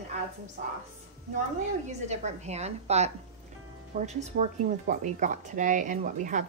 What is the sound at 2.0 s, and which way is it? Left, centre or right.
Speech, right.